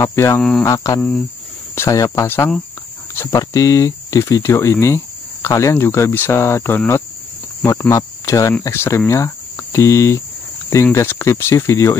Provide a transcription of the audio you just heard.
Map yang akan saya pasang seperti di video ini. Kalian juga bisa download modmap jalan ekstrimnya di link deskripsi video